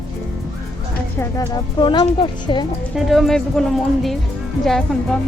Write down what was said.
আচ্ছা, দাদা প্রণাম করছে। এটাও মেবি কোনো মন্দির যা এখন বন্ধ।